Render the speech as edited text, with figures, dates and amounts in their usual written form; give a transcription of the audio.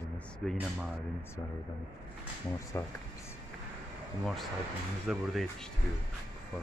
Ve yine mavimiz var orada. Mor salkımımız. Bu mor salkımımızı da burada yetiştiriyoruz.